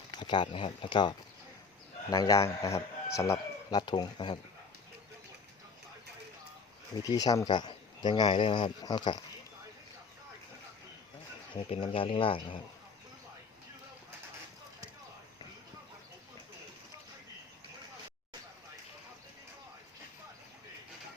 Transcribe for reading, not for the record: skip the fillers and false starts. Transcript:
อากาศนะครับ แล้วก็ หนังยางนะครับสำหรับรัดถุงนะครับ วิธีช่ำกะยังง่ายเลยนะครับเท่ากับ นี่เป็นน้ำยาเรื่องล่างนะครับ